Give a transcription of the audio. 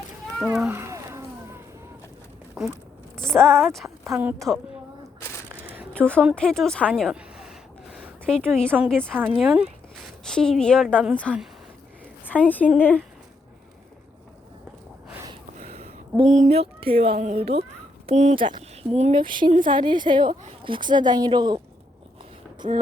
와. 국사당터. 조선 태조 4년, 태조 이성계 4년 12월 남산. 산신을 목멱대왕으로 봉작, 목멱신사를 세워 국사당이라고.